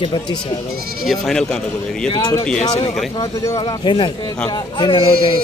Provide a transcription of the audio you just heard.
25। ये फाइनल कहाँ तक हो जाएगी? ये तो छोटी है, ऐसे नहीं करें। फाइनल? हाँ। फाइनल हो जाएगी।